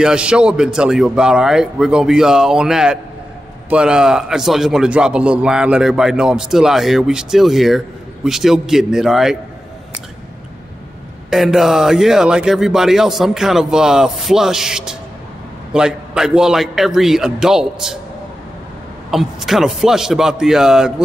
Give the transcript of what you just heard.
Show I've been telling you about, all right? We're going to be on that. But I just want to drop a little line, let everybody know I'm still out here. We still here. We still getting it, all right? And yeah, like everybody else, I'm kind of flushed. Like every adult, I'm kind of flushed about the,